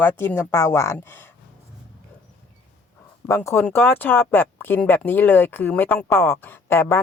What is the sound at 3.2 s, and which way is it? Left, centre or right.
Speech, left.